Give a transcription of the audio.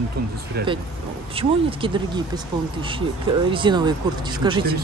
Тон здесь вряд ли. Почему они такие дорогие, 5500, резиновые куртки, скажите?